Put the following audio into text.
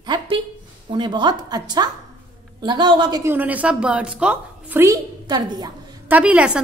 Happy. उन्हें बहुत अच्छा लगा होगा क्योंकि उन्होंने सब बर्ड्स को फ्री कर दिया। तभी लेसन।